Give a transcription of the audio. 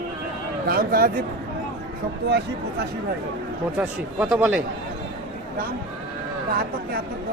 দাম চাচ্ছি 70, 85 ভাই। 85। কত বলে? দাম 72, 73।